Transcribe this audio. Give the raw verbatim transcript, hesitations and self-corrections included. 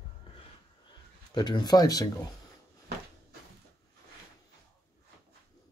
Bedroom five single.